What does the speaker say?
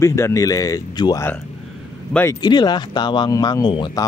Dan nilai jual. Baik, inilah Tawangmangu.